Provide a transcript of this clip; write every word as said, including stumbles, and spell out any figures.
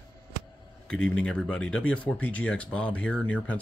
Good evening, everybody. W four P G X Bob here near Pennsylvania.